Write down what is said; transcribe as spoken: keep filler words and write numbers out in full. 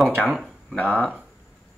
Trắng đó.